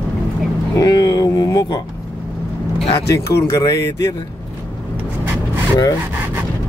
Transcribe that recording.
មុខអាចជាងកូនការ៉េទៀតមើល។